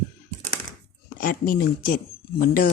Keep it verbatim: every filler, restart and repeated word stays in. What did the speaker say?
แอดมีหนึ่งเจ็ดเหมือนเดิม